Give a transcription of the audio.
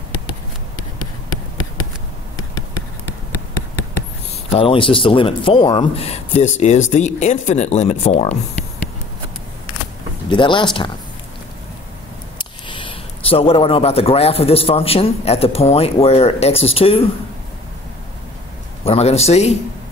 Not only is this the limit form, this is the infinite limit form. We did that last time. So what do I know about the graph of this function at the point where x is 2? What am I going to see?